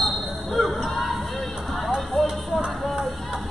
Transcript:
5.7, guys.